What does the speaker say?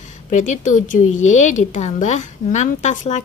Berarti 7Y ditambah 6 tas lagi.